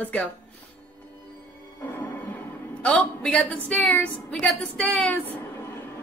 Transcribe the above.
Let's go. Oh, we got the stairs! We got the stairs!